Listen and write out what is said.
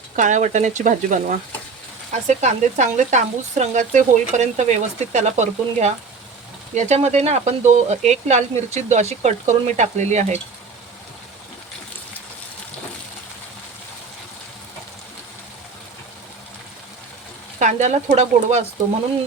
काळ्या वाटाण्याची भाजी बनवा. असे कांदे चांगले तांबूस रंगाचे होईपर्यंत व्यवस्थित त्याला परतून घ्या. याच्यामध्ये ना आपण एक लाल मिरची अशी कट करून मी टाकलेली आहे. कांद्याला थोडा गोडवा असतो म्हणून.